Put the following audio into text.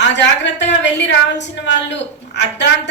ఆ జాగ్రత్తగా వెళ్ళి రావాల్సిన వాళ్ళు అర్ధాంతరంగా.